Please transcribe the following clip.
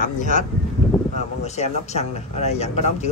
Gì hết. Mọi người xem nắp xăng nè, ở đây vẫn có đóng chữ.